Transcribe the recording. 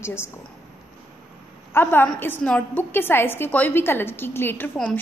को। अब हम इस नोटबुक के साइज़ के कोई भी कलर की ग्लिटर फोम।